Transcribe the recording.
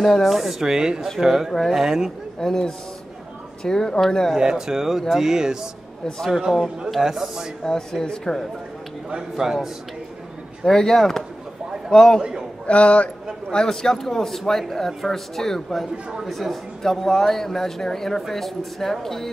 No. Straight is curved. Right. N. N is two, or no. Yeah, two. Yep. D is circle. S. S is curved. Front. Cool. There you go. Well, I was skeptical of Swipe at first too, but this is Double I, imaginary interface from Snapkeys.